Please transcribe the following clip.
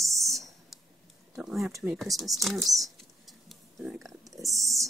Don't really have too many Christmas stamps. And I got this.